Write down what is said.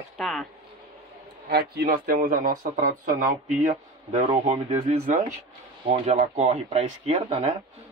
Tá. Aqui nós temos a nossa tradicional pia da Eurohome deslizante, onde ela corre para a esquerda, né?